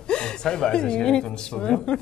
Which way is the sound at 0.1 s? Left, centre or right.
Left.